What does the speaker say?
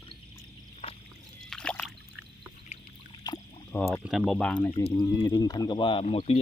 ก็เป็นการเบาบางนะ ไม่ถึงขั้นกับว่าหมดเกลี้ยง